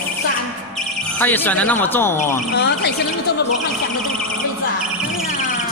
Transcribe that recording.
三。他也选的那么重哦。啊，他也是那么重的罗汉香的这个位置啊。对呀。